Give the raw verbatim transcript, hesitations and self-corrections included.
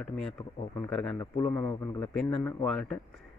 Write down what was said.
මේ ඇප් එක ඕපන් කරගන්න පුළුවන්. මම ඕපන් කරලා පෙන්නන්නම් ඔයාලට.